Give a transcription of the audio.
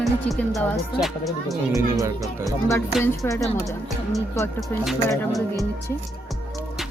Chicken দেওয়া আছে। Mini burger type. But French ফ্রাইটা মজা। আমি কয়েকটা ফ্রেঞ্চ ফ্রাই এটার মধ্যে দিয়ে নিচ্ছি।